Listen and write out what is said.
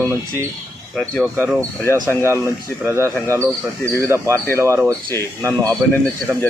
నుంచి ప్రతి ఒక్కరూ ప్రజా సంఘాల నుంచి, ప్రజా సంఘాలు, ప్రతి వివిధ పార్టీల వారు వచ్చి నన్ను అభినందించడం.